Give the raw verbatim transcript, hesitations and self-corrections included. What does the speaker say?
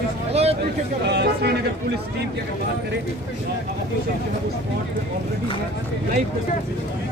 Srinagar police team की अगर बात करें, ऑफिसर जो है वो स्पॉट पे ऑलरेडी है, लाइव।